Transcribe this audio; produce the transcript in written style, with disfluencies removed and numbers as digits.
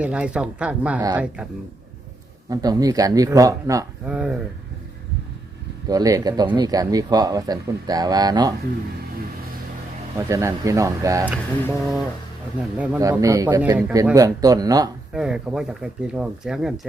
หลายช่องทางมา ครับ ใส่กัน มันต้องมีการวิเคราะห์เนาะ เออ ตัวเลขก็ต้องมีการวิเคราะห์ว่าสันคุณตาว่าเนาะ อืมอืม เพราะฉะนั้นพี่น้องก็ มันบ่อันนั้นแล้วมัน ตอนนี้ก็เป็นเบื้องต้นเนาะ เออก็บ่อยากให้พี่น้องเสียเงินเสีย